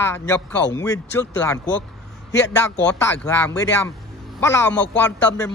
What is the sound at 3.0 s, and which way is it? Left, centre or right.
A man's voice, centre.